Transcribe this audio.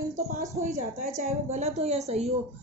Bill तो पास हो ही जाता है, चाहे वो गलत हो या सही हो।